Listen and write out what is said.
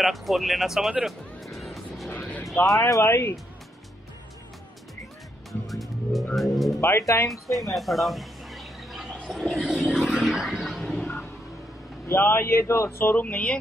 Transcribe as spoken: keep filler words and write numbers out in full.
खोल लेना, समझ रहे हो? कहाँ है भाई? भाई टाइम से ही मैं खड़ा हूँ। यहाँ ये जो शोरूम नहीं है।